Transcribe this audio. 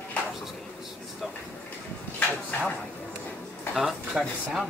Watch this game. It's tough. It sound like it. Huh? Starting to sound.